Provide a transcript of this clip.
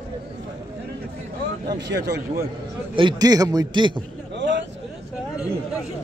مشيت على الزواج. يديهم يديهم.